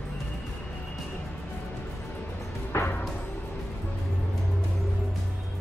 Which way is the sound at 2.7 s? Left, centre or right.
Left.